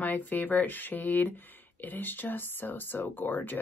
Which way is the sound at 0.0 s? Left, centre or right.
Left.